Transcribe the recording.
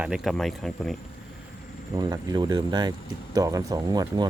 ได้กลับมาอีกครั้งตัวนี้ ลงหลักกิโลเดิมได้ติดต่อกัน2งวดงวด